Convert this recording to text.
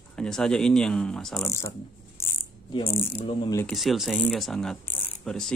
Hanya saja ini yang masalah besarnya. Dia belum memiliki seal sehingga sangat berisiko.